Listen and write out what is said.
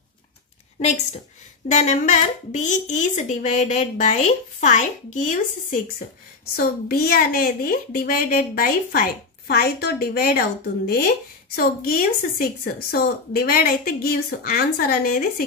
Next, the number b is divided by 5 gives 6. So b అనేది divided by 5, 5తో divide అవుతుంది. So gives 6. So divide అయితే gives answer అనేది 6.